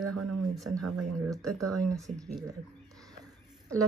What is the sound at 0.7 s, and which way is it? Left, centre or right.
Speech, right.